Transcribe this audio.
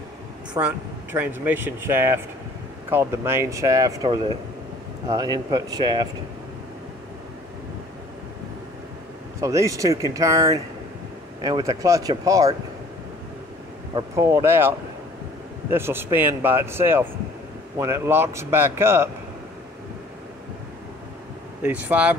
Front transmission shaft called the main shaft or the input shaft. So these two can turn, and with the clutch apart or pulled out, this will spin by itself. When it locks back up, these five